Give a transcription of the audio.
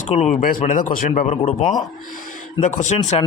School base பண்ணி தான் question பேப்பரும் கொடுப்போம். இந்த கொஸ்டின்ஸ்.